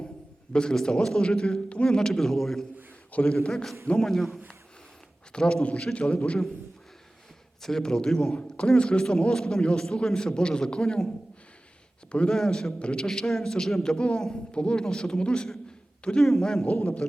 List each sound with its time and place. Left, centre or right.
0.5 s a man's voice: centre
3.1 s a man's voice: left
3.5 s a man's voice: centre
5.3 s a man's voice: centre
7.6 s a man's voice: centre
12.1 s a man's voice: centre